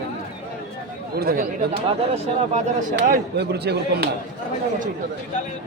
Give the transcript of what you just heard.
গরু দেখেন। বাজারের সেরা, বাজারের সেরা। ওই গরু চেয়ে গরু কম না।